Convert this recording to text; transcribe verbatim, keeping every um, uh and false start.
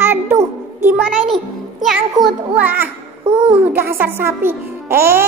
Aduh, gimana ini? Nyangkut. Wah, uh, dasar sapi. Eh.